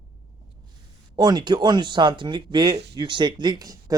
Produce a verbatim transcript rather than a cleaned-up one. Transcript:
on iki on üç santimlik bir yükseklik.